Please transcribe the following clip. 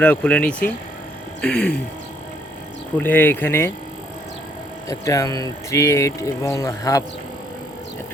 খুলে নিচ্ছি। খুলে এখানে একটা 3/8 এবং হাফ।